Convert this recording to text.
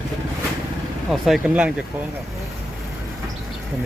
เอาใส่กำลังเจ้าของครับ